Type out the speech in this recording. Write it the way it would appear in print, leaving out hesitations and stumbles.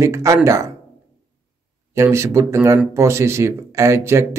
Anda yang disebut dengan possessive adjective.